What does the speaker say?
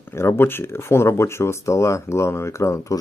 Фон рабочего стола главного экрана тоже.